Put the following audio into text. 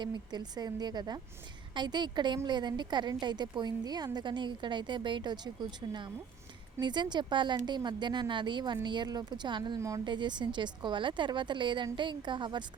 మీకు తెలిసిందే కదా. అయితే ఇక్కడ ఏం లేదండి, కరెంట్ అయితే పోయింది, అందుకని ఇక్కడైతే బయట వచ్చి కూర్చున్నాము. నిజం చెప్పాలంటే ఈ మధ్యన నాది 1 ఇయర్ లోపు ఛానల్ మానిటైజేషన్ చేసుకోవాలా, తర్వాత లేదంటే ఇంకా హవర్స్.